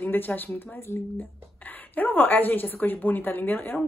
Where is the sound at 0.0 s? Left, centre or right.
Left.